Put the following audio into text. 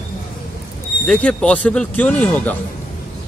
देखिए, पॉसिबल क्यों नहीं होगा?